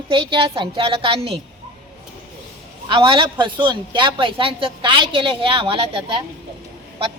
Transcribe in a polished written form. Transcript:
संस्थेच्या संचालकांनी आम्हाला फसवून त्या पैशांचं काय केलं हे आम्हाला त्याचा पत्ता.